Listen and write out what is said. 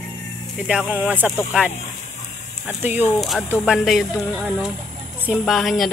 Didi ako nguwan sa tukad. Adto banda yadtong ano, simbahan niya.